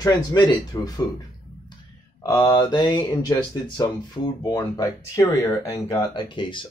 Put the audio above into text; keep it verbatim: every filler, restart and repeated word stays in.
Transmitted through food. Uh, they ingested some foodborne bacteria and got a case.